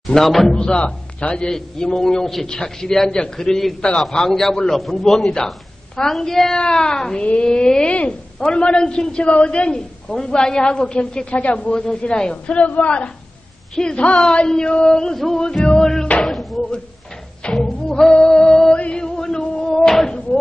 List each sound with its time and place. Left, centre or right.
0.0 s speech: centre
0.7 s a man's voice: left
7.2 s a woman's voice: left
16.3 s a man's voice: centre
18.1 s music: centre